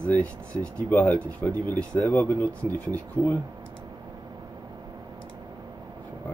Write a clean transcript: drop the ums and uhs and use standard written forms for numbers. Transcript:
60, die behalte ich, weil die will ich selber benutzen, die finde ich cool. Für